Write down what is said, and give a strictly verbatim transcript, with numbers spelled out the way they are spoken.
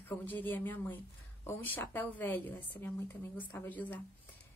Como diria minha mãe. Ou um chapéu velho, essa minha mãe também gostava de usar.